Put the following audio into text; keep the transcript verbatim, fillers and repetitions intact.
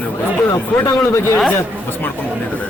ಇದು ಫೋಟೋಗಳ ಬಗ್ಗೆ ಹೇಳಿ ಸರ್. ಬಸ್ ಮಾಡ್ಕೊಂಡು ಬಂದಿದ್ದಾರೆ.